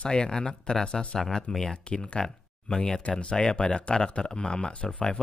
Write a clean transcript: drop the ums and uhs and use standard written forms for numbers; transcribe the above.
Sayang anak terasa sangat meyakinkan. Mengingatkan saya pada karakter emak-emak Survivor.